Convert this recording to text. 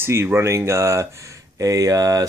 Running a